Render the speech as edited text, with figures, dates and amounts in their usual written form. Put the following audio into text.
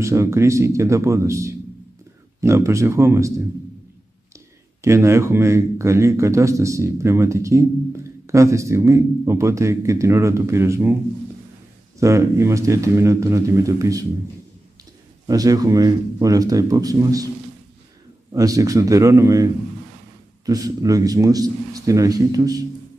Κρίση και ανταπόδοση. Να προσευχόμαστε και να έχουμε καλή κατάσταση πνευματική κάθε στιγμή, οπότε και την ώρα του πειρασμού θα είμαστε έτοιμοι να τον αντιμετωπίσουμε. Ας έχουμε όλα αυτά υπόψη μας, ας εξουδετερώνουμε τους λογισμούς στην αρχή τους.